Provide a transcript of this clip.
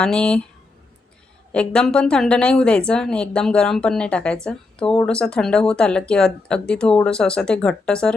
आणि एकदम पण थंड नाही होऊ द्यायचं आणि एकदम गरम पण नाही टाकायचं. थोडंसं थंड होत आलं की अगदी थोडंसं असं ते घट्टसर.